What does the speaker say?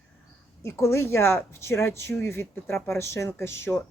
І коли я вчора чую від Петра Порошенка, що